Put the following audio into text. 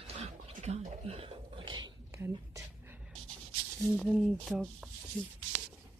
Oh my god. Okay, got it. And then dog.